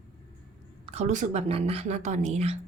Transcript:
เขารู้สึกแบบนั้นนะณตอนนี้นะ